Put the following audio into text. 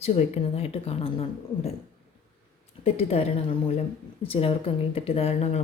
വയ്ക്കുന്നതായിട്ട് കാണുന്നുണ്ട്. ഇവിടെ തെറ്റിദ്ധാരണകൾ മൂലം, ചിലവർക്കെങ്കിലും തെറ്റിദ്ധാരണകൾ.